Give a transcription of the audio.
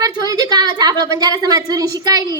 छोरी दिखावच, आपणो बंजारा समाज छोरी शिकायनी।